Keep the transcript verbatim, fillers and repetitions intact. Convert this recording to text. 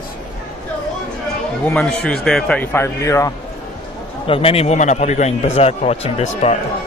Woman's shoes there, thirty-five lira. Look, many women are probably going berserk watching this, but.